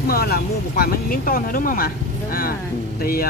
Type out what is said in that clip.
Mơ là mua một vài miếng tôn thôi đúng không ạ? Thì.